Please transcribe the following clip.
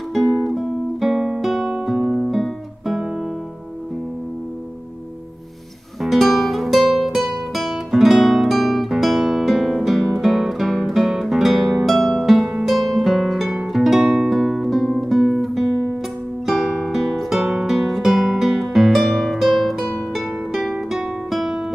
(no speech)